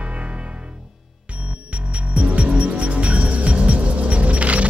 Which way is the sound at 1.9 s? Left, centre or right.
Right.